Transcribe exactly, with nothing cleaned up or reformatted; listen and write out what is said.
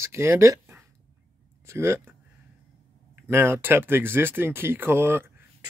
Scanned it. See that? Now tap the existing key card to